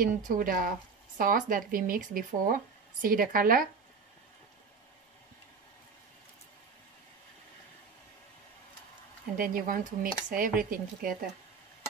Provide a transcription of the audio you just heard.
Into the sauce that we mixed before. See the color? And then you want to mix everything together.